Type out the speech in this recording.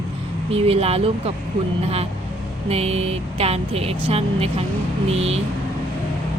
มีเวลาร่วมกับคุณนะคะ ในการ take action ในครั้งนี้